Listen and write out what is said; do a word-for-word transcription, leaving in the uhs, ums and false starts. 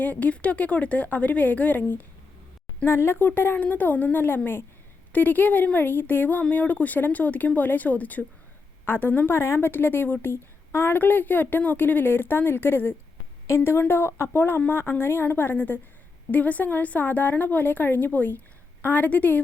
ഗിഫ്റ്റൊക്കെ കൊടുത്ത് അവർ വേഗം ഇറങ്ങി. നല്ല കൂട്ടരാണെന്ന് തോന്നുന്നല്ലമ്മേ? തിരികെ വരും വഴി ദേവു അമ്മയോട് കുശലം ചോദിക്കും പോലെ ചോദിച്ചു. അതൊന്നും പറയാൻ പറ്റില്ല ദേവൂട്ടി, ആളുകളെയൊക്കെ ഒറ്റ നോക്കിൽ വിലയിരുത്താൻ നിൽക്കരുത്. എന്തുകൊണ്ടോ അപ്പോൾ അമ്മ അങ്ങനെയാണ് പറഞ്ഞത്. ദിവസങ്ങൾ സാധാരണ പോലെ കഴിഞ്ഞുപോയി. ആരതി ദേവു.